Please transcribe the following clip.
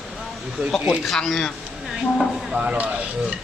ปลากดคังเนี่ย ปลาอร่อย